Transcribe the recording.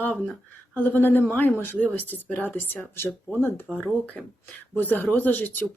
Але вона не має можливості збиратися вже понад 2 роки, бо загроза життю.